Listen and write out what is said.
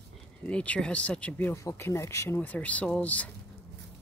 Nature has such a beautiful connection with our souls.